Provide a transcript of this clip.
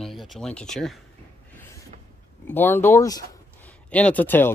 Now you got your linkage here. Barn doors, and at the tailgate.